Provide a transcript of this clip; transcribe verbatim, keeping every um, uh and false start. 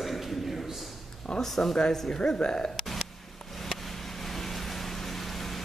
seventeen years. Awesome, guys. You heard that.